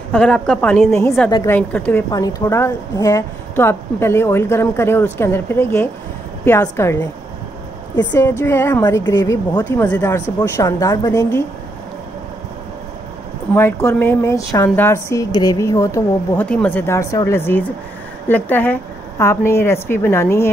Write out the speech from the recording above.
अगर आपका पानी नहीं ज़्यादा ग्राइंड करते हुए पानी थोड़ा है तो आप पहले ऑयल गर्म करें और उसके अंदर फिर ये प्याज कर लें। इससे जो है हमारी ग्रेवी बहुत ही मज़ेदार से बहुत शानदार बनेगी। वाइट कौरमे में शानदार सी ग्रेवी हो तो वो बहुत ही मज़ेदार से और लजीज लगता है। आपने ये रेसिपी बनानी है।